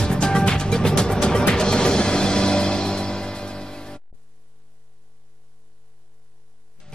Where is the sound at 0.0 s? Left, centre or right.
Centre.